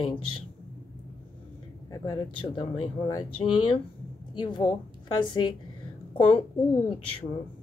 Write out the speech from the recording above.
Gente, agora deixa eu dar uma enroladinha e vou fazer com o último.